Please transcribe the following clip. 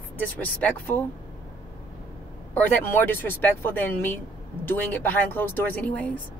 Disrespectful? Or is that more disrespectful than me doing it behind closed doors anyways?